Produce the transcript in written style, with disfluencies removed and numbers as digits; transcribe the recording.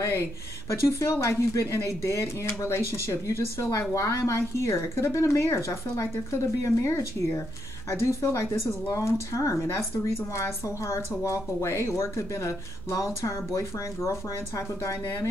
But you feel like you've been in a dead-end relationship. You just feel like, why am I here? It could have been a marriage. I feel like there could have been a marriage here. I do feel like this is long-term, and that's the reason why it's so hard to walk away. Or it could have been a long-term boyfriend, girlfriend type of dynamic.